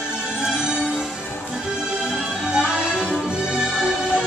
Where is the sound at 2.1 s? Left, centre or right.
Centre.